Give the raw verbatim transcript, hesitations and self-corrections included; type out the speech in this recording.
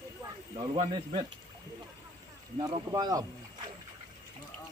Daluan ni sebet. Narong kebal.